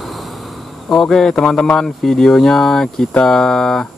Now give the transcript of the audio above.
Oke teman-teman, videonya kita